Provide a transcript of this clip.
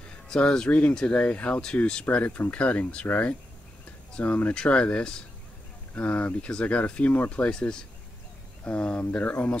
So I was reading today how to spread it from cuttings, right? So I'm going to try this because I got a few more places that are almost